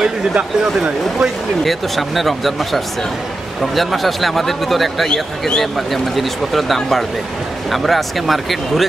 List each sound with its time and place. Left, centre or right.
0.0 s speech: centre
1.6 s a man's voice: centre